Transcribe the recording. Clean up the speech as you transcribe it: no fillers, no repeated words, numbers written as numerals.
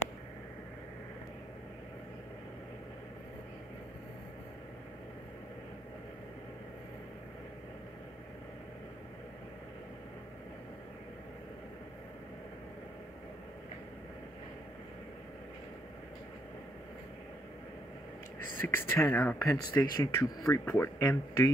6:10 out of Penn Station to Freeport, MD.